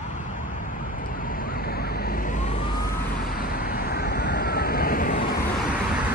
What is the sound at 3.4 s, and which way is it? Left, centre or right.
Vehicle, left.